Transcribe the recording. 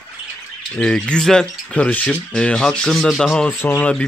Güzel karışım. Hakkında daha sonra bir